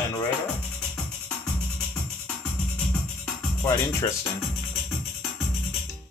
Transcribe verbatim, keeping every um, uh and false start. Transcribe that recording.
Generator. Quite interesting.